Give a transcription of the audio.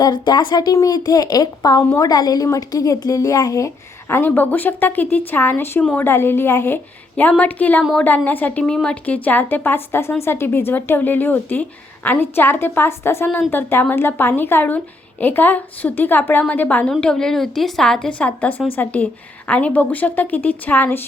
तर त्यासाठी मी इथे एक पाव मोड आलेली मटकी घेतलेली आहे आणि बघू शकता किती छान अशी मोड आलेली आहे. या मटकीला मोड आणण्यासाठी मी मटकी 4 ते 5 तासांसाठी भिजवत ठेवलेली होती आणि 4 ते 5 तासानंतर त्यामधला पाणी काढून एका सुती कापडामध्ये बांधून ठेवलेली होती 6 ते 7 तासांसाठी. आणि बघू शकता किती छान अशी.